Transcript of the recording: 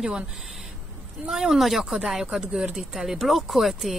Nagyon, nagyon nagy akadályokat gördít elé, blokkol téged.